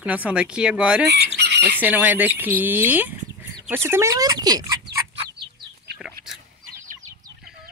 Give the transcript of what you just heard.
Que não são daqui agora. Você não é daqui. Você também não é daqui. Pronto.